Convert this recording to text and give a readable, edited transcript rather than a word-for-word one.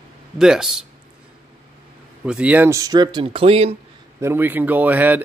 this. With the end stripped and clean, then we can go ahead